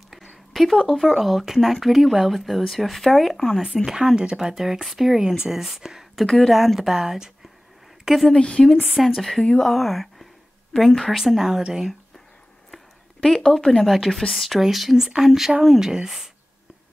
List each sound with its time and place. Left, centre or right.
0.8 s speech: centre
3.8 s speech: centre
6.2 s speech: centre
8.3 s a woman's voice: centre
9.1 s speech: centre
12.7 s a sound: centre
13.8 s speech: centre